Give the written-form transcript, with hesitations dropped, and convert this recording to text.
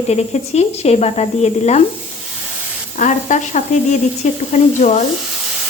কেটে রেখেছি, সেই বাটা দিয়ে দিলাম। আর তার সাথে দিয়ে দিচ্ছি একটুখানি জল।